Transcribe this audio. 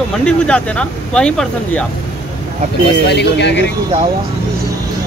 मंडी को जाते ना, वहीं पर समझिए आप। आपके बस वाले को क्या करेंगे? क्या हुआ?